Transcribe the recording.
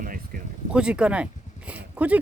ないですけどね。こっち行かない。こっち。